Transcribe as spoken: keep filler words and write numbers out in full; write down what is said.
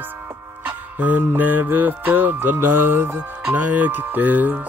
I never felt the love like this.